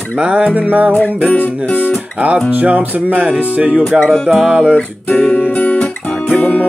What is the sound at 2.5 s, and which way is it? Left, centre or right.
Speech, right.